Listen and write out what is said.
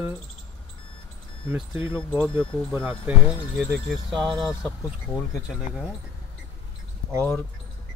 मिस्त्री लोग बहुत बेवकूफ़ बनाते हैं। ये देखिए सारा सब कुछ खोल के चले गए और।